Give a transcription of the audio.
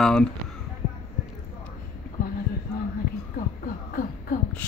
Come on, Lucky, come on, Lucky. Go, go, go, go.